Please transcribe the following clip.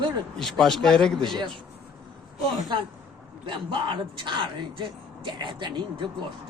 İş başka yere gidecek. Oradan ben bağırıp çağırınca dereden indi koştu.